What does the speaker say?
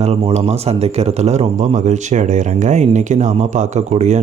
மூலமாக சந்திக்கிறதுல ரொம்ப மகிழ்ச்சி அடைகிறேங்க. இன்றைக்கி நாம் பார்க்கக்கூடிய